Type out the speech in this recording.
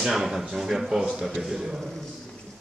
Tanto siamo qui apposta per vedere.